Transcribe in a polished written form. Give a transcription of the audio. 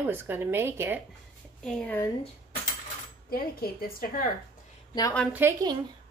I was going to make it and dedicate this to her. Now I'm taking